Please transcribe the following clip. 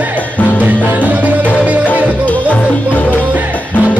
Mira, mira, mira, mira, mira cómo goza el pollo ahora.